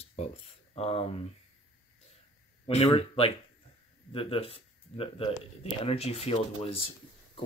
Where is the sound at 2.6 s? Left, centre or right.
Left.